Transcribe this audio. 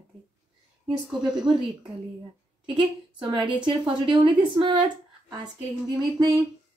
इसको भी आप एक बार रीड कर लीजिएगा, ठीक है। So my dear children, for today only this much. आज के लिए हिंदी में इतना ही।